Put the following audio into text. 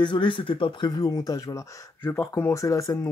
Désolé, c'était pas prévu au montage, voilà. Je vais pas recommencer la scène non.